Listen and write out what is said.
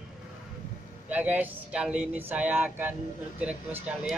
Ya guys, kali ini saya akan menuruti request kalian.